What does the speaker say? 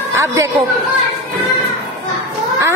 अब देखो।